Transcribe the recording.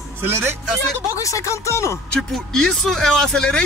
Acelerei, acelerei. O bagulho sai cantando. Tipo, isso eu acelerei.